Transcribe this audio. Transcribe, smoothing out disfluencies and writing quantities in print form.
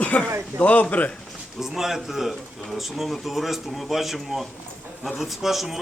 Добре. Ви знаєте, шановне товариство, ми бачимо на 21-му.